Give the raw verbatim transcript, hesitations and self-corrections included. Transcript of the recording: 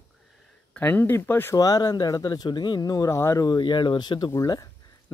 கண்டிப்பாக ஷுவாராக இந்த இடத்துல சொல்லுங்கள், இன்னும் ஒரு ஆறு ஏழு வருஷத்துக்குள்ளே.